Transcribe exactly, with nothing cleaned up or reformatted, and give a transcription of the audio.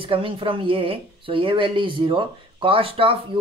Coming from A, so A value is zero. Cost of U.